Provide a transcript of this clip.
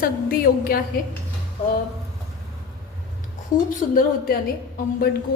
अगदी योग्य आहे. खूप सुंदर होते आणि आंबट गोड.